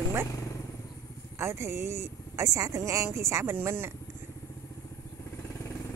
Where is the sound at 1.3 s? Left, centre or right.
Right.